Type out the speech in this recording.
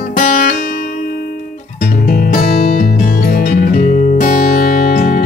(no speech)